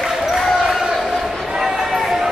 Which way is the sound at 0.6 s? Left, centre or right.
Centre.